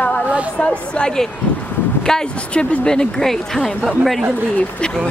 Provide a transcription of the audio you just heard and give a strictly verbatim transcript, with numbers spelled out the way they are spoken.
I look so swaggy. Guys, this trip has been a great time, but I'm ready to leave.